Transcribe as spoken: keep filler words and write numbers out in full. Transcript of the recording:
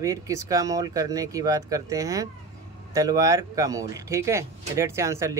किसका मोल करने की बात करते हैं? तलवार का मोल। ठीक है, रेड से आंसर।